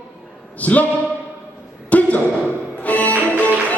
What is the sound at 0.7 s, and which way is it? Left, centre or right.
Speech, left.